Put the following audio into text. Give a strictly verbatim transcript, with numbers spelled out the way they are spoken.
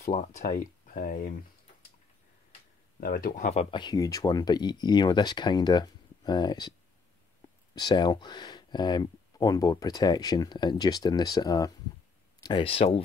Flat type. Um, now I don't have a, a huge one, but you, you know, this kind of uh, cell, um, onboard protection, and just in this uh, uh, silver.